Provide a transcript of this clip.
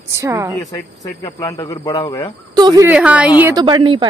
अच्छा, ये side side का प्लांट अगर बड़ा हो गया तो फिर हाँ ये तो बढ़ नहीं पाएगा।